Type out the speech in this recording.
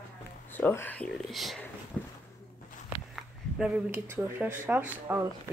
So here it is. Whenever we get to our first house, I'll